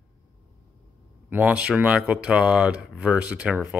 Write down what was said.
Monster Michael Todd versus the Timberfall.